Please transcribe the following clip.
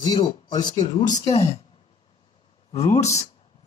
0। और इसके रूट्स क्या हैं? रूट्स।